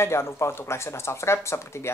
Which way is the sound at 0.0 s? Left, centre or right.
Left.